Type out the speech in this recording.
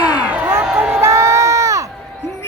정권이다!